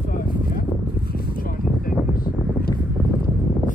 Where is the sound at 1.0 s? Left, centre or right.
Left.